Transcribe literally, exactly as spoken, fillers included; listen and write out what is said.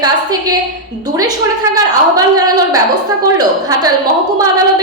কাছ থেকে দূরে সরে থাকার আহ্বান জানানোর ব্যবস্থা করল ঘাটাল মহকুমা আদালতের।